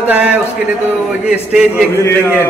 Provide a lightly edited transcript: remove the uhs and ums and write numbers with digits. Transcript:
है उसके लिए तो ये स्टेज ही एक जिंदगी है।